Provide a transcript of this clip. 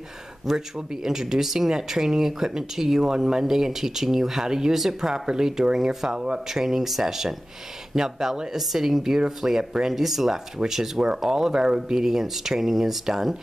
Rich will be introducing that training equipment to you on Monday and teaching you how to use it properly during your follow-up training session. Now, Bella is sitting beautifully at Brandy's left, which is where all of our obedience training is done.